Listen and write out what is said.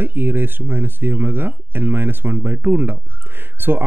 E raise to minus j omega n minus 1 by 2 ഉണ്ടാവും. So.